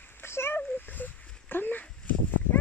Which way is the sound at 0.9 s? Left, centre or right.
Left.